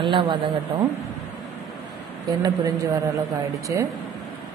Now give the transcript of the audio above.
நல்லா வதங்கட்டும். எண்ணெய் பிரிஞ்சு வர அளவுக்கு ஆயிடுச்சு.